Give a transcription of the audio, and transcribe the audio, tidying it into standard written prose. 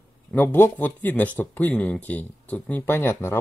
Но блок вот видно, что пыльненький. Тут непонятно,